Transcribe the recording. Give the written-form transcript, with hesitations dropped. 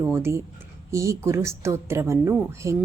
ಓದಿ. ಈ ಗುರುಸ್ತೋತ್ರವನ್ನು.